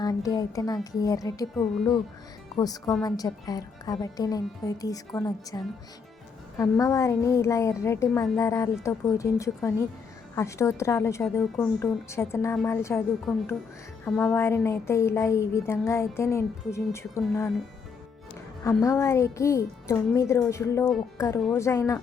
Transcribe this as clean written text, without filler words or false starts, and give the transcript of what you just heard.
Aunty అయితే నాకు ఈ ఎర్రటి పువ్వులు కోసుకోమని చెప్పారు కాబట్టి నేను పోయి తీసుకొని వచ్చాను. అమ్మవారిని ఇలా ఎర్రటి మందారాలతో పూజించుకొని అష్టోత్తరాలు చదువుకుంటూ, శతనామాలు చదువుకుంటూ అమ్మవారిని అయితే ఇలా ఈ విధంగా అయితే నేను పూజించుకున్నాను. అమ్మవారికి 9 రోజుల్లో ఒక్క రోజైనా.